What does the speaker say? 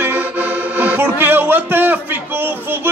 Porque eu até fico fodido.